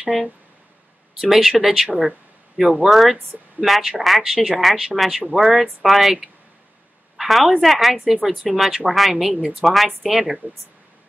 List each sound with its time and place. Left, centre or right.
0.0 s speech: centre
1.5 s speech: centre
2.9 s a woman's voice: centre
7.2 s a woman's voice: centre
8.0 s speech: centre
8.5 s a woman's voice: centre